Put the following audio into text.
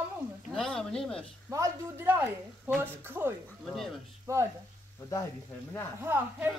نه، من نیمش. مال دودرایه، پشکوی. من نیمش. بادا. و ده بیخیر، نه. ها، هی.